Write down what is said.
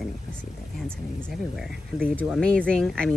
You see the Ansoninis everywhere. They do amazing. I mean,